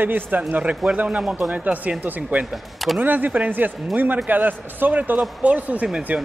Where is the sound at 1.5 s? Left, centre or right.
Right.